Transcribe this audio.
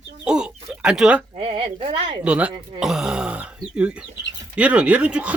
안 좋아? 예, 너나요. 너나? 예, 아, 얘는 좀.